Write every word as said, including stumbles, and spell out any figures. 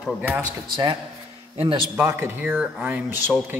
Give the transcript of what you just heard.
Pro gasket set. In this bucket here, I'm soaking.